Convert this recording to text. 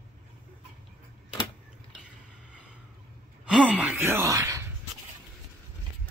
Oh my God.